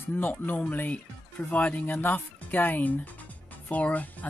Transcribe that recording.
Not normally providing enough gain for a